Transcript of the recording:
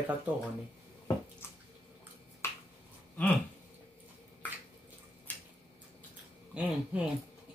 Like a honey.